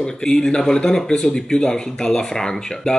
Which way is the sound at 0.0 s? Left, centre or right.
Centre.